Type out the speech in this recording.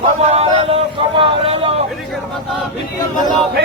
খবর এলো, খবর এলো।